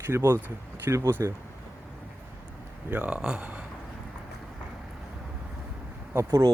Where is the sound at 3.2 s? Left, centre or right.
Centre.